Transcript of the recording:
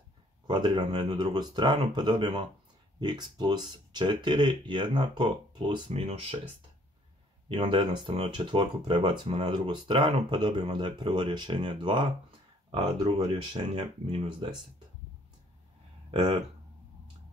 Kvadriramo jednu drugu stranu pa dobijemo x plus 4 jednako plus minus 6. I onda jednostavno četvorku prebacimo na drugu stranu pa dobijemo da je prvo rješenje 2, a drugo rješenje minus 10.